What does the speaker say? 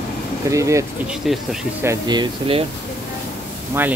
Креветки 469 лир. Маленькие.